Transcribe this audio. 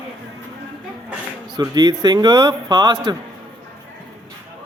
Surjit Singh, fast.